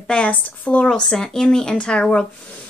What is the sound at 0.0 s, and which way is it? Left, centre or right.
Speech, left.